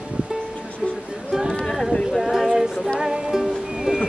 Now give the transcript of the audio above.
Está en ti.